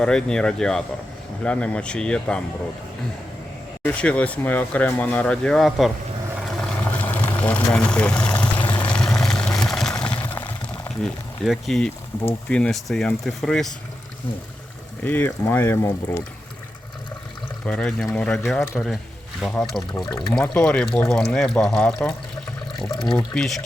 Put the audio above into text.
Передній радіатор. Глянемо, чи є там бруд. Включились ми окремо на радіатор. Погляньте, який був пінистий антифриз. І маємо бруд. В передньому радіаторі багато бруду. В моторі було небагато. У пічці.